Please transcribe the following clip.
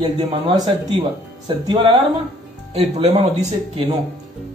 Y el de manual se activa. ¿Se activa la alarma? El problema nos dice que no.